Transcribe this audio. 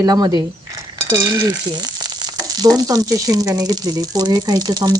तेलामध्ये तळून घ्यायची आहे. 2 चमचे शेंगदाणे घेतलेले, पोहे खायचा चमचा.